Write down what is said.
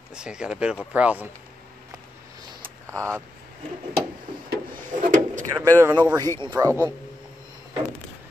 This thing's got a bit of a problem. It's got a bit of an overheating problem.